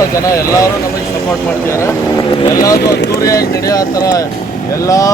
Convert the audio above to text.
ಜನ ಎಲ್ಲರೂ ನಮಗೆ ಸಪೋರ್ಟ್ ಮಾಡ್ತಿದ್ದಾರೆ. ಎಲ್ಲದೂ ಅದ್ದೂರಿಯಾಗಿ ನಡೆಯೋ ಥರ ಎಲ್ಲ.